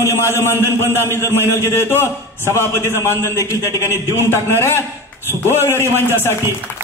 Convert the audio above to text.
म्हणजे माझं मानधन बंद, आम्ही जर महिन्याला देतो, सभापतीचं मानधन देखील त्या ठिकाणी देऊन टाकणार आहे गोरगरिबांच्यासाठी.